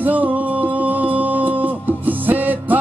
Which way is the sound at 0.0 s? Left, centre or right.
Right.